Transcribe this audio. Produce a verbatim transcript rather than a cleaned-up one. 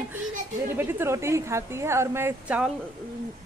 मेरी बेटी तो रोटी ही खाती है और मैं चावल।